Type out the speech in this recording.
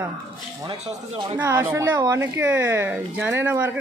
অনেক সস্তা, অনেক না আসলে অনেকে জানে না মার্কেট।